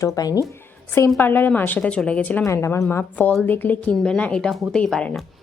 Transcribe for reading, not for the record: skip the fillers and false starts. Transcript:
পাইনি। সেম পার্লারে মার সাথে চলে গেছিলাম অ্যান্ড আমার মা ফল দেখলে কিনবে না, এটা হতেই পারে না।